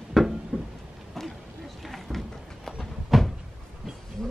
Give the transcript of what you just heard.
Let's try it.